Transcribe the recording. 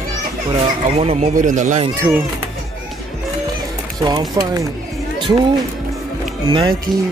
But I want to move it in the line too. So I'm finding two Nike.